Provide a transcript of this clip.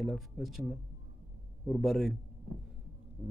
Lafhu kha Tshangana uri vha reng.